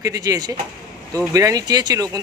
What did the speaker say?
খেতে চেয়েছে, তো বিরিয়ানি চেয়েছিল কিন্তু।